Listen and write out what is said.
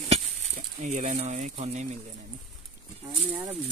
यसलाई नभए खन्नै मिल्दैन नि। होइन।